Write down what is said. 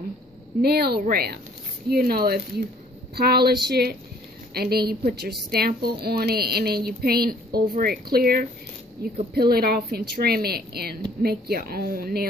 Nail wraps. You know, if you polish it and then you put your stample on it and then you paint over it clear, you could peel it off and trim it and make your own nail.